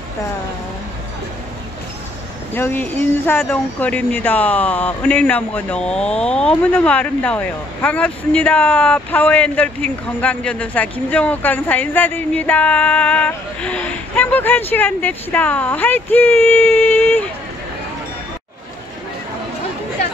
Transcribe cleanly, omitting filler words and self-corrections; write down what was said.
여기 인사동 거리입니다. 은행나무가 너무너무 아름다워요. 반갑습니다. 파워엔돌핀 건강전도사 김정옥 강사 인사드립니다. 행복한 시간 됩시다. 화이팅!